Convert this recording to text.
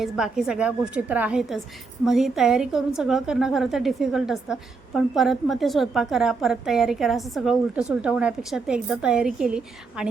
बाकी सगळ्या गोष्टी तर आहेतच. मग ही तयारी करून सगळं करणं खरं तर डिफिकल्ट असतं, पण परत मग ते स्वयंपाक करा, परत तयारी करा, असं सगळं उलटं सुलटं होण्यापेक्षा ते एकदा तयारी केली आणि.